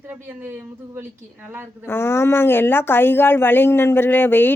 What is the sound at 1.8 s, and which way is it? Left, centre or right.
Speech, left.